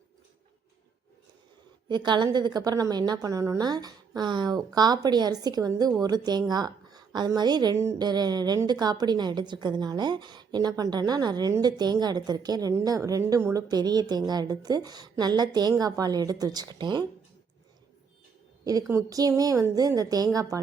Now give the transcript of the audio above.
இது கலந்ததுக்கப்புறம் நம்ம என்ன பண்ணணும்னா, காப்படி அரிசிக்கு வந்து ஒரு தேங்காய், அது மாதிரி ரெண்டு காப்படி நான் எடுத்துருக்கிறதுனால என்ன பண்ணுறேன்னா, நான் 2 தேங்காய் எடுத்திருக்கேன். ரெண்டு முழு பெரிய தேங்காய் எடுத்து நல்லா தேங்காய் பால் எடுத்து வச்சுக்கிட்டேன். இதுக்கு முக்கியமே வந்து இந்த தேங்காய் பால்.